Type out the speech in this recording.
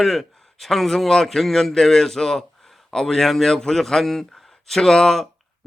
상승과 경연대회에서 아버지 하나님의 부족한 제가.